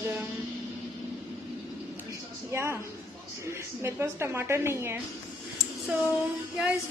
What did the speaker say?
या मेरे पास टमाटर नहीं है। सो या इस।